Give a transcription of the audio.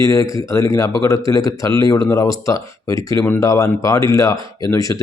അതല്ലെങ്കിൽ അപകടത്തിലേക്ക് തള്ളിവിടുന്നൊരവസ്ഥ ഒരിക്കലും ഉണ്ടാവാൻ പാടില്ല എന്ന് വിശുദ്ധ.